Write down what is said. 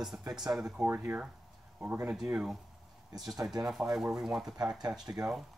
This is the fixed side of the cord here. What we're going to do is just identify where we want the PackTach to go.